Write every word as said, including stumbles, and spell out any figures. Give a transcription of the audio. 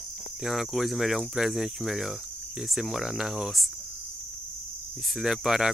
Tem uma coisa melhor, um presente melhor, que é você morar na roça e se deparar.